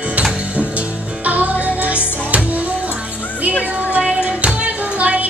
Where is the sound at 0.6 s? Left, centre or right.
Right.